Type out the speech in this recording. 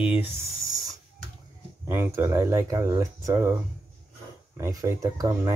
Right, well, I like a little knife to come.